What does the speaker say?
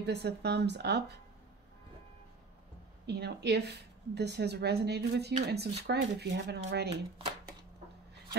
This a thumbs up, you know, if this has resonated with you, and subscribe if you haven't already.